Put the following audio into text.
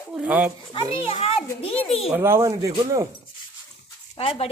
हाँ। अरे यार दीदी। और रावण देखो ना।